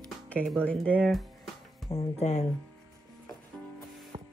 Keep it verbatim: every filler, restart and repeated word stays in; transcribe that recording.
Cable in there, and then.